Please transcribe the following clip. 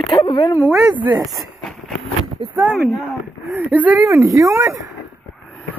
What type of animal is this? It's not even, is it even human?